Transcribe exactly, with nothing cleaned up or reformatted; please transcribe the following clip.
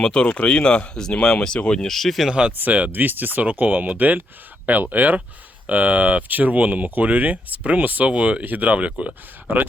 Мотор Україна. Знімаємо сьогодні Шифенга. Це двісті сорокова модель L R е, в червоному кольорі з примусовою гідравлікою.